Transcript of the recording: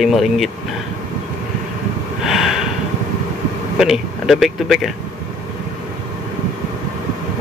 RM5. Apa ni? Ada back to back ya?